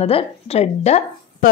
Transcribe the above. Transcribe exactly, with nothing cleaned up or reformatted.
Red.